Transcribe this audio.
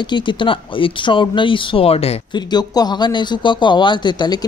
कि कितना extraordinary sword है। फिर ग्योको हगानेजुका को आवाज देता है, लेकिन।